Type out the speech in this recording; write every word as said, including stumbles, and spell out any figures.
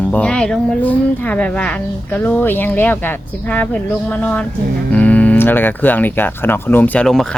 บ่ ย้ายลงมาลุ่มถ้าแบบว่าอันกะโลอิหยังแล้วก็สิพาเพิ่นลงมานอนพี่นะ อืมแล้วก็เครื่องนี่ก็ขนมขนมจะลงมา